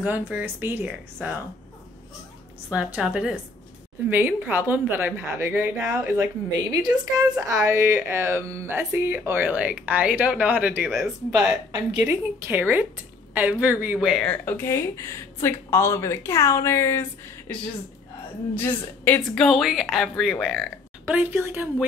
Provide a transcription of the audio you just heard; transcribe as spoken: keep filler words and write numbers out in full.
I'm going for speed here, so slap chop it is. The main problem that I'm having right now is like maybe just 'cause I am messy or like I don't know how to do this, but I'm getting carrot everywhere, okay? It's like all over the counters. It's just, just, it's going everywhere. But I feel like I'm